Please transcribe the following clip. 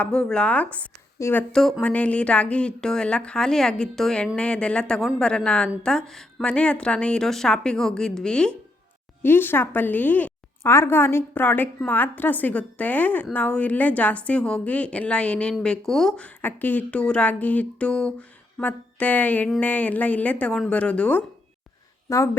Babu vlogs. ಇವತ್ತು ಮನೆಯಲ್ಲಿ ರಾಗಿ ಹಿಟ್ಟು ಎಲ್ಲ ಖಾಲಿ ಆಗಿತ್ತು, ಎಣ್ಣೆ ಅದೆಲ್ಲ ತಗೊಂಡು ಬರೋಣ ಅಂತ ಮನೆ ಹತ್ರನೇ ಇರೋ ಶಾಪಿಗೆ ಹೋಗಿದ್ವಿ. ಈ ಶಾಪಲ್ಲಿ ಆರ್ಗಾನಿಕ್ ಪ್ರಾಡಕ್ಟ್ ಮಾತ್ರ ಸಿಗುತ್ತೆ. ನಾವು ಇಲ್ಲೇ ಜಾಸ್ತಿ ಹೋಗಿ ಎಲ್ಲ ಏನೇನು ಬೇಕು, ಅಕ್ಕಿ ಹಿಟ್ಟು, ರಾಗಿ ಹಿಟ್ಟು ಮತ್ತು ಎಣ್ಣೆ ಎಲ್ಲ ಇಲ್ಲೇ ತಗೊಂಡು ಬರೋದು ನಾವು.